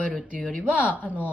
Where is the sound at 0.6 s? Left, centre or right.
Right.